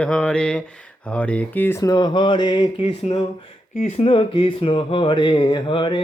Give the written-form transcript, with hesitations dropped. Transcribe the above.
Hare, Hare Krishna Hare Krishna Krishna Krishna Hare Hare.